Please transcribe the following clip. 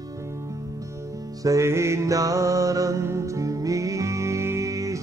Say not unto me.